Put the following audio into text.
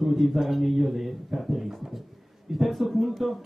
Come utilizzare al meglio le caratteristiche. Il terzo punto.